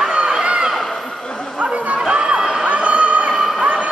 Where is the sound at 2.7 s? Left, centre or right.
Right.